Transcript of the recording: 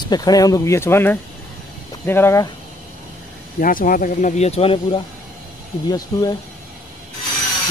इस पे खड़े हैं हम लोग, BH1 है, देख रहा होगा यहाँ से वहाँ तक अपना BH1 है पूरा, BH2 है।